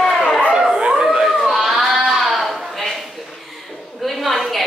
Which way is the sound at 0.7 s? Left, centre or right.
Right.